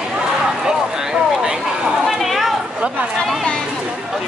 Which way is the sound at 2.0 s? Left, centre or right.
Centre.